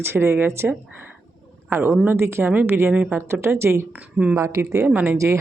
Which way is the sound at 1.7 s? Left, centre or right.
Right.